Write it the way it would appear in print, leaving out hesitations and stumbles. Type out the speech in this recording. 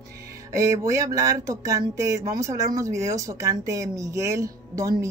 Voy a hablar tocante, vamos a hablar unos videos tocante Miguel, Don Miguel.